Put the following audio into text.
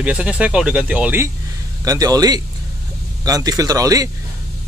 Biasanya saya kalau udah ganti oli, ganti filter oli,